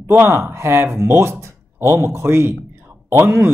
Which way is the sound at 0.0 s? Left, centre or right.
Right.